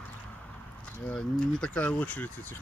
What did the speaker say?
Не такая очередь этих.